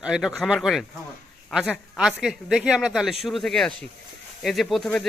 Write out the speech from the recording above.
এটা খামার করেন? খামার। আচ্ছা, আজকে দেখি আমরা তাহলে শুরু থেকে আসি। এই যে প্রথমে।